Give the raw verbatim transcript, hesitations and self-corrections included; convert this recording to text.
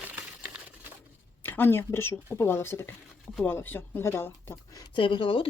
А, ні, брешу, купувала все-таки. Купувала, все, згадала. Так. Це я виграла лот.